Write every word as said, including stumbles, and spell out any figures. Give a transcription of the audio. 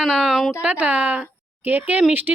নাও, tata. কে কে মিষ্টি।